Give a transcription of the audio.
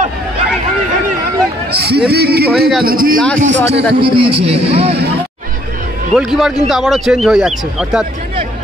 সিদ্দিক হয়ে গেল last shot এটা। করে দিয়েছে। গোলকিপার কিন্তু আবারও চেঞ্জ হয়ে যাচ্ছে, অর্থাৎ।